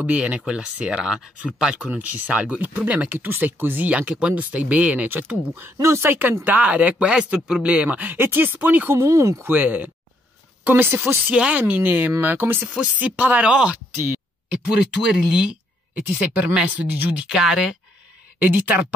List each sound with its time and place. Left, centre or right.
0.0 s speech: centre
5.8 s speech: right
6.4 s speech: right
8.2 s speech: right
9.0 s speech: right
9.5 s speech: right
11.2 s speech: centre
12.6 s speech: centre
13.9 s speech: right
14.5 s speech: centre
18.4 s speech: right